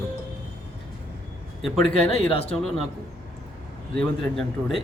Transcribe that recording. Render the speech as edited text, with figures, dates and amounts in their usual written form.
ఎప్పటికైనా ఈ రాష్ట్రంలో నాకు రేవంత్ రెడ్డి అంటూడే.